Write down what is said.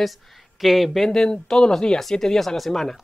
que venden todos los días, 7 días a la semana.